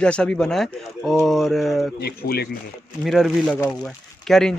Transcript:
जैसा भी बना है और एक फूल एक मिरर भी लगा हुआ है। क्या रेंज?